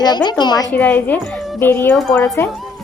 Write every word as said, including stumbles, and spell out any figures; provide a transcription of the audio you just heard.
যাবে। তো মাসিরা এই যে বেরিয়েও পড়েছে।